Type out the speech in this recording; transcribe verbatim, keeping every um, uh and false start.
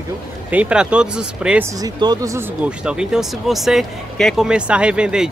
Viu? Tem para todos os preços e todos os gostos, tá ok? Então se você quer começar a revender